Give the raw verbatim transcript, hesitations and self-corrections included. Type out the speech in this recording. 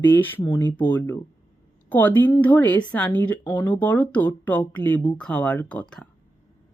বেশ মনে পড়ল কদিন ধরে সানির অনবরত টক লেবু খাওয়ার কথা।